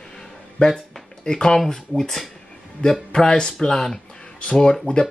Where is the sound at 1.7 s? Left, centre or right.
Centre.